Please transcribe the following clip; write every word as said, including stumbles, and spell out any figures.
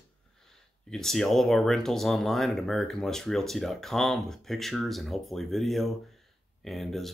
You can see all of our rentals online at American West Realty dot com with pictures and hopefully video. And as